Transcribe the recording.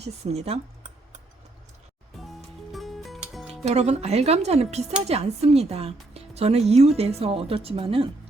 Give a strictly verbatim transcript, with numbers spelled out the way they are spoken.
맛있습니다. 여러분, 알감자는 비싸지 않습니다. 저는 이웃에서 얻었지만은.